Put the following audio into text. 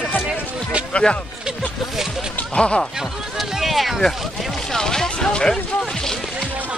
Ja. Haha. Ja.